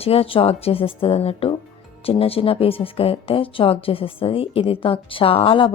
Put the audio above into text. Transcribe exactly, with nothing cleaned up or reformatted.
మంచిగా చాక్ చేసేస్తుంది అన్నట్టు. చిన్న చిన్న పీసెస్కి అయితే చాక్ చేసేస్తుంది. ఇది నాకు చాలా.